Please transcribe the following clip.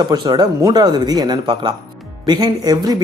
சப்போர்ட்ஸோட மூன்றாவது விதி என்னன்னு பார்க்கலாம். Behind every